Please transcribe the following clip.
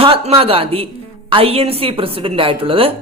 Mahatma Gandhi INC president ആയിട്ടുള്ളത്.